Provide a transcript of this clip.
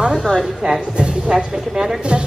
Honor Guard Detachment. Detachment Commander Cadet.